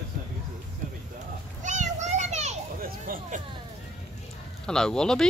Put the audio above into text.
Hello, wallaby.